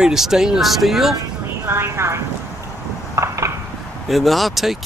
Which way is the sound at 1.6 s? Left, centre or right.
Right.